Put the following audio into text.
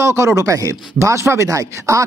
करोड़ रुपए है। भाजपा विधायक।